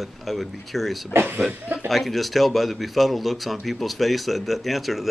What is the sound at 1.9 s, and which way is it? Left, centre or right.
Speech, centre.